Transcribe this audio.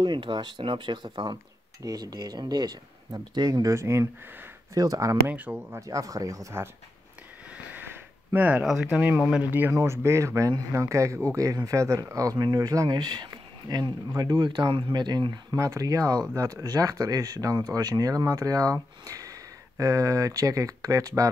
Vloeiend was ten opzichte van deze, deze en deze. Dat betekent dus een veel te arm mengsel wat hij afgeregeld had. Maar als ik dan eenmaal met de diagnose bezig ben, dan kijk ik ook even verder als mijn neus lang is. En wat doe ik dan met een materiaal dat zachter is dan het originele materiaal? Check ik kwetsbare.